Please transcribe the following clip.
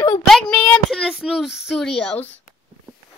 Who begged me into this new studios.